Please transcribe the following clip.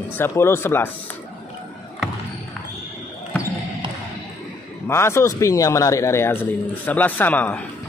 10-11. Masuk spin yang menarik dari Azlin. 11 sama.